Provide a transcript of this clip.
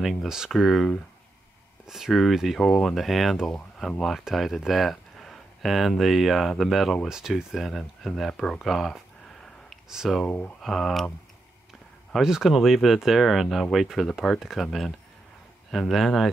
The screw through the hole in the handle and Loctited that, and the metal was too thin, and that broke off. So I was just going to leave it there and wait for the part to come in. And then I